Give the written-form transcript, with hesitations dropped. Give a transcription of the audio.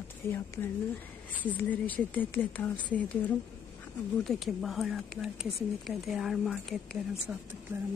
Fiyatlarını sizlere şiddetle tavsiye ediyorum. Buradaki baharatlar kesinlikle diğer marketlerin sattıklarından.